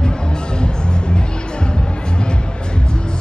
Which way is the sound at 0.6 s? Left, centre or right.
Left.